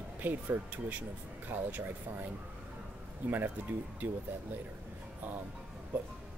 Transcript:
Paid for tuition of college, all right, fine. You might have to deal with that later. But